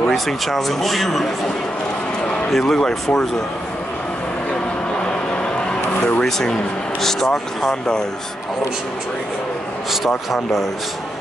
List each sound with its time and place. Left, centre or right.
0.1 s speech: centre
2.5 s speech: centre
5.3 s vehicle: centre
6.2 s speech: centre
10.0 s speech: centre